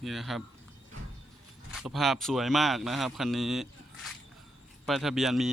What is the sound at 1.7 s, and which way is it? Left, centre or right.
Speech, centre.